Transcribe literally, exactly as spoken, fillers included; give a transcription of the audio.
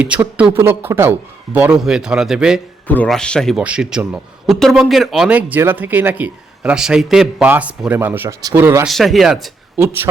এই ছোট্ট উপলক্ষটাও বড় হয়ে ধরা দেবে পুরো রাজশাহীবাসীর জন্য। উত্তরবঙ্গের অনেক জেলা থেকেই নাকি রাজশাহীতে বাস ভরে মানুষ আসছে। পুরো রাজশাহী আজ উৎসব।